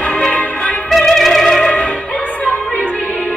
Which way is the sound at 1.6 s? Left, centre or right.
Left.